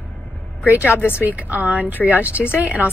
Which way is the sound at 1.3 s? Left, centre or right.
Right.